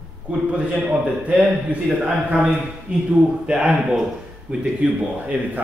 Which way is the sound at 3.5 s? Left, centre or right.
Centre.